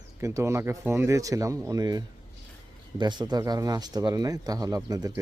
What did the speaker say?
কিন্তু ওনাকে ফোন দিয়েছিলাম, উনি ব্যস্ততার কারণে আসতে পারে নাই। তাহলে আপনাদেরকে।